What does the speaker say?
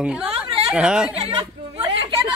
No, hombre, Ajá. Porque qué no.